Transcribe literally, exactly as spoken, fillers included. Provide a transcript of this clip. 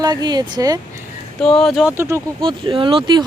লাগিয়েছে। তো যতটুকু লতি।